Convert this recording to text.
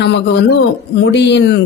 நமக்கு வந்து முடியின்